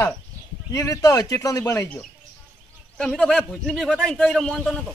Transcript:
એ રીતે તો ચેટલો ની બનાવી ગયો. તમે તો ભાઈ ભૂતની બીક બતાવી ને તો એ મોનતો નતો.